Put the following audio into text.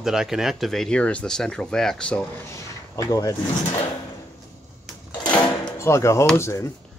That I can activate here is the CenTraVac, so I'll go ahead and plug a hose in.